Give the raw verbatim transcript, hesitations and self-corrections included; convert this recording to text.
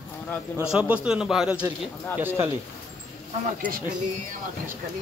সব বস্তু এনে বাহির আছে আর কি, ক্যাশ খালি। আমার কেশ খালি, আমার কেশ খালি।